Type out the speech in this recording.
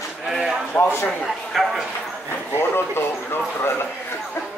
Kaping. Kohdo do, ilo kirala.